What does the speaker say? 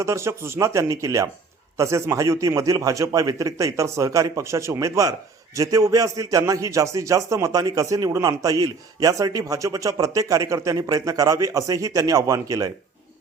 मार्गदर्शक सूचना त्यांनी केल्या. तसेच महायुतीमधील भाजपा व्यतिरिक्त इतर सहकारी पक्षाचे उमेदवार जेथे उभे असतील त्यांनाही जास्तीत जास्त मतांनी कसे निवडून आणता येईल यासाठी भाजपच्या प्रत्येक कार्यकर्त्यांनी प्रयत्न करावे, असेही त्यांनी आवाहन केलंय.